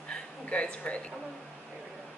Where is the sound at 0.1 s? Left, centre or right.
Left.